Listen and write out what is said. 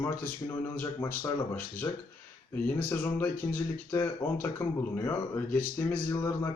Cumartesi günü oynanacak maçlarla başlayacak. Yeni sezonda 2. Lig'de 10 takım bulunuyor. Geçtiğimiz yılların